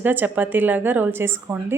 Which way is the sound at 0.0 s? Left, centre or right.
Centre.